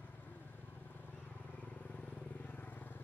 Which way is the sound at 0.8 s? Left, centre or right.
Left.